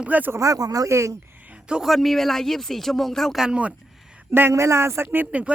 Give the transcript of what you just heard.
เพื่อสุขภาพของเราเอง ทุกคนมีเวลา 24 ชั่วโมงเท่ากันหมด แบ่งเวลาสักนิดหนึ่งเพื่อ